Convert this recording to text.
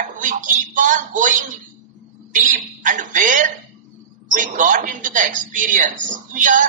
We keep on going deep, and where we got into the experience, we are